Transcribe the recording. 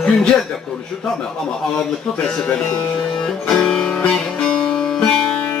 Güncel de konuşur tamam ama ağırlıklı felsefeli konuşur.